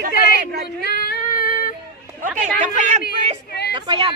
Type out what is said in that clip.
Ibigay mo na. Okay, kapayag first. Kapayag.